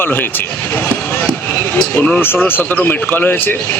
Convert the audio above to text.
হয়েছে, 15, 16, 17 মেডকল হয়েছে।